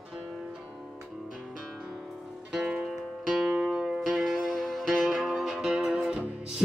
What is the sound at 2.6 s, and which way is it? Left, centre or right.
Music, centre.